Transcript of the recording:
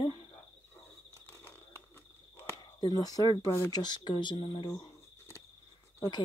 Then the third brother just goes in the middle. Okay.